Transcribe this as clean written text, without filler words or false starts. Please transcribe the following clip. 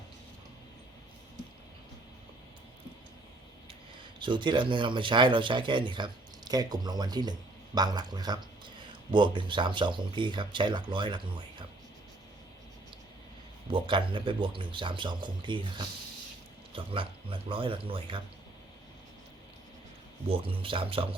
สูตรที่เรานำมาใช้เราใช้แค่นี้ครับ แค่กลุ่มรางวัลที่ 1 บางหลักนะครับ บวก 1 3 2 คงที่ครับ ใช้หลักร้อยหลักหน่วยครับ บวกกันแล้วไปบวก 1 3 2 คงที่นะครับ สองหลักหลักร้อยหลักหน่วยครับ บวก 1 3 2